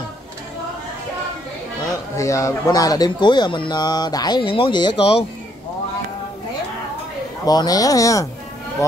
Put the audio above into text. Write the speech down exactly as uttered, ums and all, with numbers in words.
Đó, thì à, bữa nay là đêm cuối rồi mình à, đãi những món gì hả cô? Bò né. Bò né ha. Bò.